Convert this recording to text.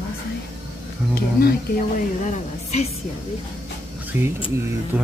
Que no, es que yo voy a ayudar a la Cecia, dijo. Sí, y tú.